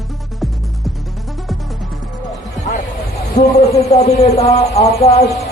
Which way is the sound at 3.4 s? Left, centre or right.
Left.